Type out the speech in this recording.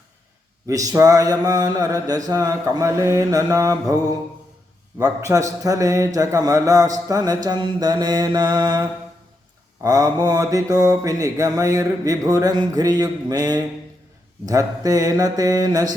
விஸ்வாயமானரஜசா கமலேன நாபௌ வக்ஷஸ்தலே ச கமலாஸ்தனச்சந்தனேன ஆமோதிதோபி நிகமைர்விபுரங்கிரியுக்மே தத்தேன தேன.